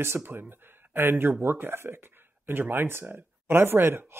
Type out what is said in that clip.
Discipline and your work ethic and your mindset. But I've read